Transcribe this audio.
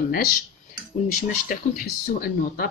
والمشماش تاعكم تحسوه انه طاب.